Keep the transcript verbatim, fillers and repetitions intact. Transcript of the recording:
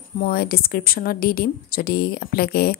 মই ডিছক্ৰিপশ্যনত দি দিম, যদি আপোনালোকে।